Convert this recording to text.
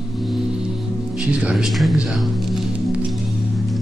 She's got her strings out.